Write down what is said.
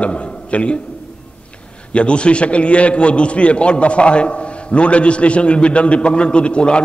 है। चलिए, या दूसरी शक्ल यह है कि वो दूसरी एक और दफा है, no legislation will be done repugnant to the Quran।